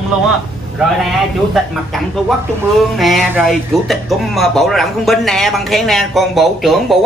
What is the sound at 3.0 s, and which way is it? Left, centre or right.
Speech, centre.